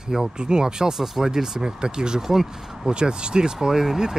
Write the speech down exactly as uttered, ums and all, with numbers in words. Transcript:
Я вот, ну, общался с владельцами таких же Honda. Получается четыре с половиной литра.